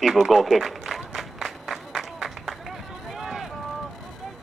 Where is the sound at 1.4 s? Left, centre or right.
Centre.